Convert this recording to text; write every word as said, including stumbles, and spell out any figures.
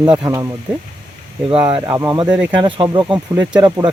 থানার মধ্যে। এবার আম- আমাদের এখানে সব রকম ফুলের চারা প্রোডাক্ট।